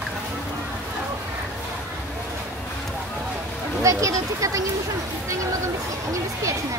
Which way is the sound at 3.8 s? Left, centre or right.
Right.